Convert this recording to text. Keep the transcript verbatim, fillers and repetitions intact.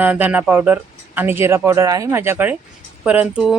धना पावडर आणि जिरा पावडर आहे माझ्याकडे, परंतु.